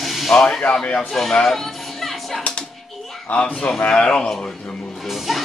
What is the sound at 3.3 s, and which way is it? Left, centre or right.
A man's voice, left.